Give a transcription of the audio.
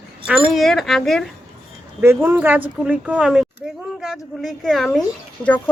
আমি এর আগের বেগুন গাছগুলিকেও আমি যখন।